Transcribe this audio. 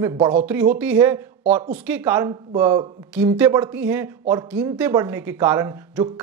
में बढ़ोतरी होती है और उसके कारण कीमतें बढ़ती हैं और कीमतें बढ़ने के कारण जो